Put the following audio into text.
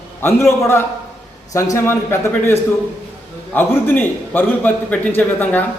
అందులో కూడా సంక్షేమానికి పెద్దపీట వేస్తూ అభివృద్ధిని పరుగులు పెట్టించే విధంగా.